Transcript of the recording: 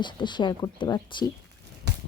সাথে শেয়ার করতে পারছি।